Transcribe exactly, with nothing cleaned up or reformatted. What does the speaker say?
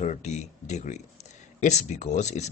thirty degree. It's because it's